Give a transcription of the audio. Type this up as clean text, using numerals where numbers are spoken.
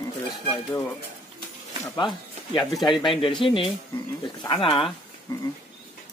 Terus waktu itu apa? Ya habis dari main dari sini, terus ke sana.